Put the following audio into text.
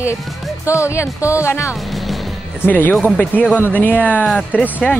Todo bien, todo ganado. Mira, yo competía cuando tenía 13 años.